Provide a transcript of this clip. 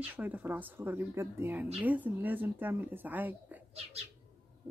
مفيش فايدة في العصفورة دي بجد، يعني لازم تعمل ازعاج.